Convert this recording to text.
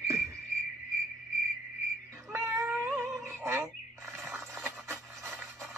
Huh?